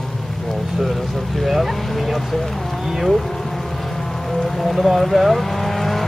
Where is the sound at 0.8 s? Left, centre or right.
Centre.